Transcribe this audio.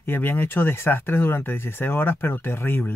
Y habían hecho desastres durante 16 horas, pero terrible.